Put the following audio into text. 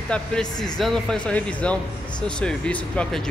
Tá precisando fazer sua revisão, seu serviço, troca de